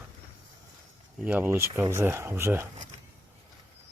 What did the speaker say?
Яблучка вже.